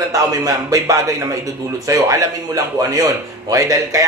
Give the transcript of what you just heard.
Ng tao may bagay na maidudulot sa'yo. Alamin mo lang kung ano yun. Okay? Dahil kaya